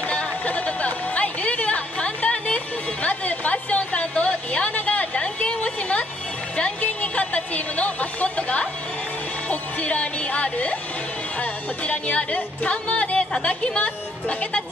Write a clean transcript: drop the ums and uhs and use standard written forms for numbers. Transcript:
ちょっとちょっと、はい、ルールは簡単です。まずパッションさんとディアーナがじゃんけんをします。じゃんけんに勝ったチームのマスコットがこちらにあるハンマーで叩きます。負けたチ